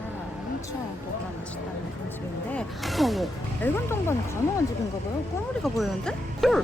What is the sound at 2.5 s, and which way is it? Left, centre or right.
Speech, centre.